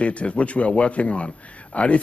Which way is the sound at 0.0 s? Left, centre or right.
Left.